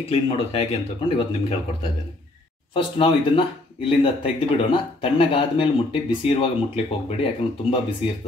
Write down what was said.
Clean ಮಾಡೋದು ಹೇಗೆ ಅಂತ ತಿಳ್ಕೊಂಡು ಇವತ್ತು ನಿಮ್ಗೆ ಹೇಳ್ಕೊಡ್ತಾ ಇದ್ದೇನೆ. ಫಸ್ಟ್ ನಾವು ಇದನ್ನು ಇಲ್ಲಿಂದ ತೆಗೆದು ಬಿಡೋಣ. ತಣ್ಣಗಾದ ಮೇಲೆ ಮುಟ್ಟಿ, ಬಿಸಿ ಇರುವಾಗ ಮುಟ್ಲಿಕ್ಕೆ ಹೋಗಬೇಡಿ, ಯಾಕಂದ್ರೆ ತುಂಬ ಬಿಸಿ ಇರ್ತದೆ.